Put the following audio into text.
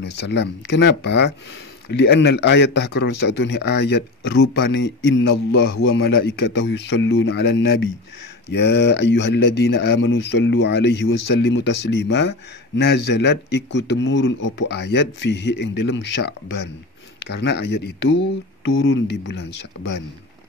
Wasallam. Kenapa? Li'annal ayat karena saatune ayat rupane innallaha wa malaikatahu yusholluna 'alan nabi ya ayyuhalladzina amanu sallu alaihi wa sallimu taslima nazalat iku temurun opo ayat fihi ing dalem Sya'ban. Karena ayat itu turun di bulan Sya'ban.